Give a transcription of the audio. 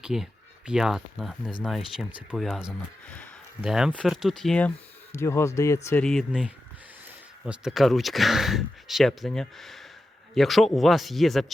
Такі п'ятна, не знаю, з чим це пов'язано. Демпфер тут є, його, здається, рідний. Ось така ручка щеплення. Якщо у вас є запчастини,